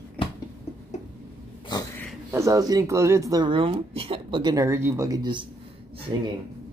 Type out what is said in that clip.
As I was getting closer to the room, I fucking heard you fucking just singing.